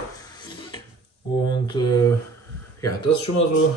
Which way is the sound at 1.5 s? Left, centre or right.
Centre.